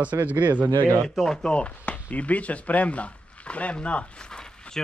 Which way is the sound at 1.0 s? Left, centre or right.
Centre.